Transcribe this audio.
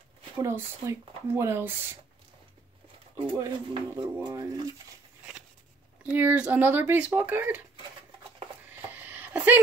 What else? Like, what else? Oh, I have another one. Here's another baseball card. I think.